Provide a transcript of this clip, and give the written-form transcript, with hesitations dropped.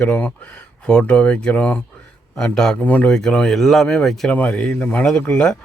வைக்கிறோம், ஃபோட்டோ வைக்கிறோம், டாக்குமெண்ட் வைக்கிறோம், எல்லாமே வைக்கிற மாதிரி இந்த மனதுக்குள்ளே.